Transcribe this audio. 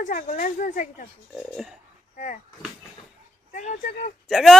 চাকো, লেজ ধরে চাকি থাকো। হ্যাঁ, চাকাও চাকাও। চাকাও।